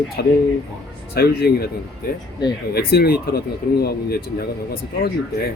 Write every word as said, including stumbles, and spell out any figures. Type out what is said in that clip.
자동 어, 자율주행이라든가 때 네. 엑셀레이터라든가 그런 거하고 이제 좀 약간 연관성이 떨어질 때.